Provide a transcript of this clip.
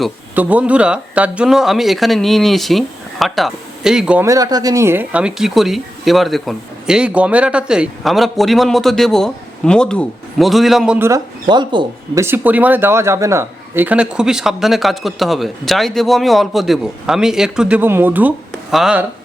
তো বন্ধুরা, তার জন্য আমি এখানে নিয়ে নিয়েছি আটা। এই গমের আটাকে নিয়ে আমি কি করি এবার দেখুন। এই গমের আটাতেই আমরা পরিমাণ মতো দেব মধু। মধু দিলাম বন্ধুরা, অল্প, বেশি পরিমাণে দেওয়া যাবে না, এখানে খুবই সাবধানে কাজ করতে হবে। যাই দেবো আমি অল্প দেব। আমি একটু দেব মধু আর